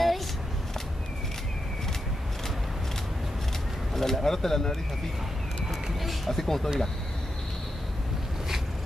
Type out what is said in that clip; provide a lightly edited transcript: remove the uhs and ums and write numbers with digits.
Ándale, agárrate la nariz así. Así como estoy, mira.